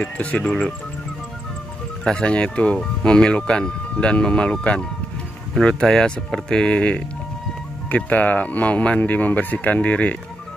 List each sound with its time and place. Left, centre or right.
0.0 s speech: centre
2.0 s speech: centre